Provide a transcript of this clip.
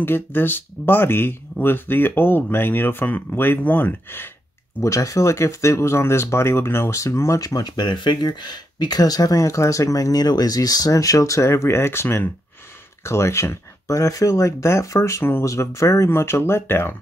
Get this body with the old Magneto from Wave 1, which I feel like if it was on this body, it would be a much, much better figure, because having a classic Magneto is essential to every X-Men collection. But I feel like that first one was very much a letdown.